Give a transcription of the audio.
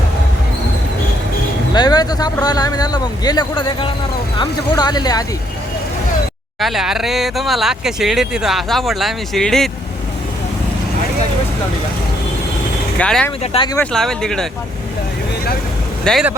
लय वेळ तर सापडून राहिला आम्ही त्यांना, मग गेले कुठं ते कळणार राव. आमचे पुढं आलेले आधी. काय अरे, तुम्हाला अख्ख्या शिर्डीत तिथं सापडला आम्ही शिर्डीत. गाडी आम्ही त्या टाकी बस लावेल तिकडं. द्या इथं.